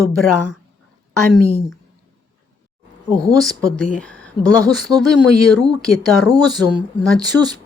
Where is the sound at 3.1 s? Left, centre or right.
Centre.